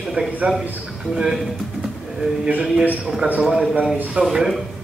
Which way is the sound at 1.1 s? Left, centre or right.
Centre.